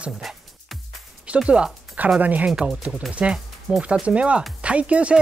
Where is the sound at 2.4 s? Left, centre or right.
Centre.